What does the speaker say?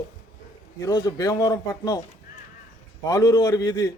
ఈరోజు భీమవరం పట్టణం పాలూరు వారి వీధి.